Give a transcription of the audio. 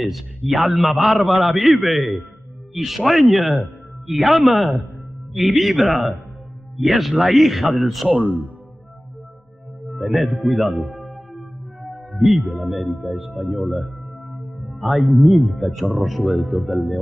Y alma bárbara vive, y sueña, y ama, y vibra, y es la hija del sol. Tened cuidado. Vive la América española. Hay mil cachorros sueltos del león.